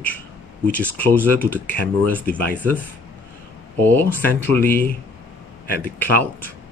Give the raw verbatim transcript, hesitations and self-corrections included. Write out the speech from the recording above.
which is closer to the camera's devices, or centrally at the cloud.